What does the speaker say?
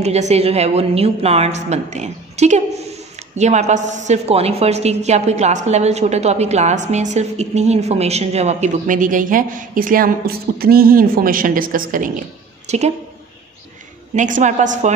की वजह से जो है वो न्यू प्लांट्स बनते हैं। ठीक है, ये हमारे पास सिर्फ कॉनिफर्स की, क्योंकि आपकी क्लास का लेवल छोटा है तो आपकी क्लास में सिर्फ इतनी ही इन्फॉर्मेशन जो है वो आपकी बुक में दी गई है, इसलिए हम उस उतनी ही इन्फॉर्मेशन डिस्कस करेंगे। ठीक है, नेक्स्ट हमारे पास फर्न।